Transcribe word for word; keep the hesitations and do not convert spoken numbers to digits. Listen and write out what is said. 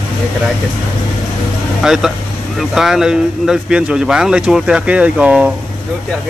នេះក្រែចិត្ត ហើយតែនៅនៅស្ពានជ្រោយចង្វាងនៅជួលផ្ទះគេអីក៏ ជួលផ្ទះ។